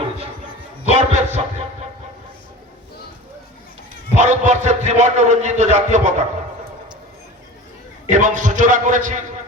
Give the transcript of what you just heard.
গর্বের সাথে ভারতবর্ষের ত্রিবর্ণ রঞ্জিত জাতীয় পতাকা এবং সূচনা করেছি।